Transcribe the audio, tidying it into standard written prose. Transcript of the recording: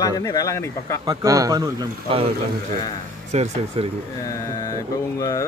வேளாங்கண்ணி பக்கம். பக்கம் 11 kilometre. 11 kilometre. சரி சரி சரிங்க. இப்போ உங்கள்